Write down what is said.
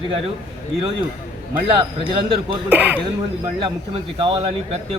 గారు ఈరోజు మళ్ళా ప్రజలందరూ కోరుకుంటున్నారు జగన్మోహన్ రెడ్డి మళ్ళా ముఖ్యమంత్రి కావాలని ప్రతి.